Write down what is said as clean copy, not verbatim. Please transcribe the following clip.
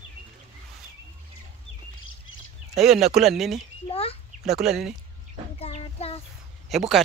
Na hiyo nakula nini? No. Unakula nini? Karatasi. Hebu.